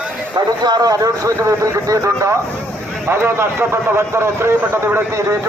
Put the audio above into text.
പടിഞ്ഞാറ് അനൗൺസ്മെന്റ് ബൂത്തിൽ കിട്ടിയിട്ടുണ്ട്. അത് നഷ്ടപ്പെട്ട ഭക്തർ എത്രയും പെട്ടെന്ന് ഇവിടെ എത്തി.